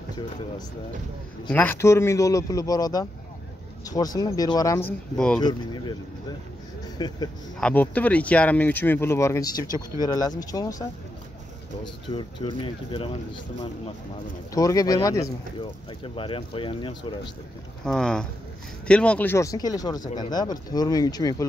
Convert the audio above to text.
To'rt tevasida. Naq 4000 dollar puli bor odam. Chiqaversinmi, berib yuboramizmi? Bo'ldi. 4000ga berildi. Ha, bo'pti, bir 2,5 ming, 3000 puli borga chicha kutib bera olasizmi hech bo'lmasa? Hozir 4000 aka beraman deyishdi, man nima qilmadim aka. To'rtga bermadingizmi? Yo'q, aka, variant qolganini ham so'rashdi aka. Ha. Telefon qilishaversin, kelishaversa ekanda, bir 4000, 3000 puli.